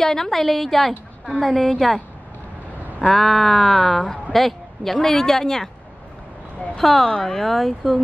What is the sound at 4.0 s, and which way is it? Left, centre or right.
Speech, centre.